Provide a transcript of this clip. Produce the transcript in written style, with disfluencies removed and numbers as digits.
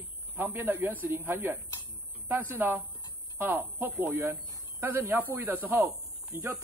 旁边的原始林很远，但是呢，或果园，但是你要复育的时候，你就。